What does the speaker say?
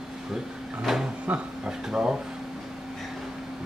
Gut. Aha. Auf drauf.